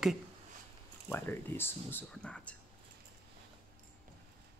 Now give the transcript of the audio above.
Okay, whether it is smooth or not.